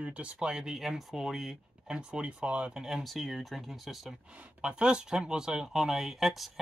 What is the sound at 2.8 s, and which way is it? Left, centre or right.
Speech, centre.